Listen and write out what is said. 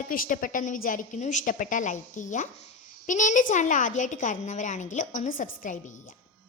ഇഷ്ടപ്പെട്ടെന്ന് വിചാരിക്കുന്നു. ഇഷ്ടപ്പെട്ടാൽ ലൈക്ക് ചെയ്യുക. പിന്നെ എന്റെ ചാനൽ ആദ്യമായിട്ട് കാണുന്നവരാണെങ്കിൽ ഒന്ന് സബ്സ്ക്രൈബ് ചെയ്യുക.